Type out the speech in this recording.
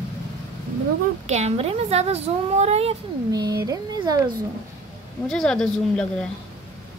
बिल्कुल कैमरे में ज़्यादा जूम हो रहा है या फिर मेरे में ज़्यादा जूम, मुझे ज़्यादा जूम लग रहा है।